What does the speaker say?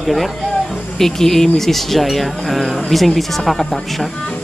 Margaret, aka Mrs. Jaya. Busy-busy sa kakatop shot.